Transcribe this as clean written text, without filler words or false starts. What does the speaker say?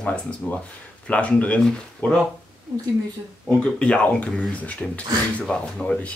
Meistens nur Flaschen drin, oder? Und Gemüse. Und Gemüse, stimmt. Gemüse war auch neulich.